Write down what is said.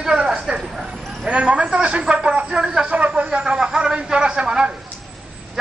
De la estética. En el momento de su incorporación ella solo podía trabajar 20 horas semanales.